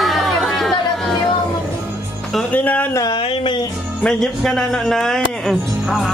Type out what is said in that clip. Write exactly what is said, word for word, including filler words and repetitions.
Oh, ni nanay, may, may gift ka na, nanay.